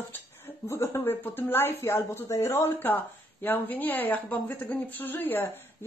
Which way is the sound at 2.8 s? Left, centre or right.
Left.